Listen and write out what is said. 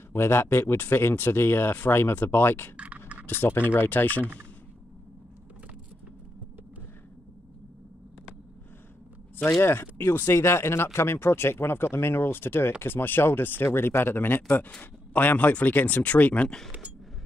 Where that bit would fit into the frame of the bike to stop any rotation. So yeah, you'll see that in an upcoming project when I've got the minerals to do it, because my shoulder's still really bad at the minute, but I am hopefully getting some treatment.